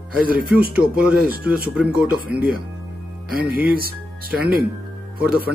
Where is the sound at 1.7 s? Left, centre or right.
Centre.